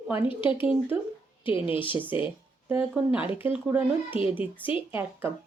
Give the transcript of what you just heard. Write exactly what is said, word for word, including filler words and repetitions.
অনেকটা কিন্তু টেনে এসেছে। তো এখন নারকেল কুড়ানো দিয়ে দিচ্ছি এক কাপ।